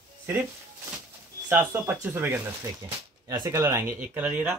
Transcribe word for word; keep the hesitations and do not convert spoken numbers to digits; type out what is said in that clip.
सिर्फ सात सौ पच्चीस रुपये के अंदर। देखिए ऐसे कलर आएंगे, एक कलर ये रहा।